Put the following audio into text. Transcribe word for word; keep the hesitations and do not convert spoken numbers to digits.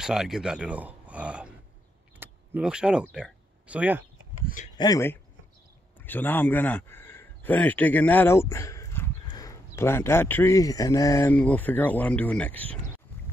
So I'd give that little uh, little shout out there. So yeah. Anyway, so now I'm gonna finish digging that out, plant that tree, and then we'll figure out what I'm doing next.